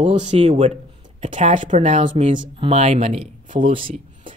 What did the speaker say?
فلوسي with attached pronouns means my money. فلوسي.